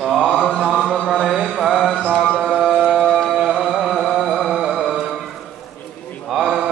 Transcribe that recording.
سادھ سنگ کرے پے ساگر۔ ہر۔